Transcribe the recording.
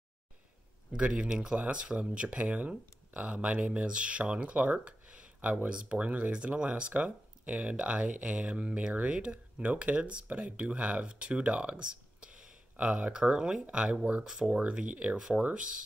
Good evening, class from Japan. My name is Sean Clark. I was born and raised in Alaska, and I am married, no kids, but I do have two dogs. Currently, I work for the Air Force.